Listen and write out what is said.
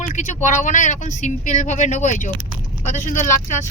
কিছু পরাবো না, এরকম সিম্পল ভাবে নেবো। এই যে কত সুন্দর লাগছে।